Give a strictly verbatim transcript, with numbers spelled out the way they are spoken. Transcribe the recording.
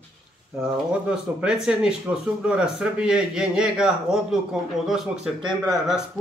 Odnosno, predsedništvo Subnora Srbije je njega odlukom od osmog septembra raspustilo.